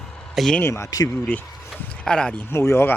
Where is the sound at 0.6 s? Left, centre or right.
Left.